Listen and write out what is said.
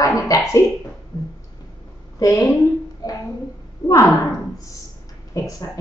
That's it. Then ones. Excellent.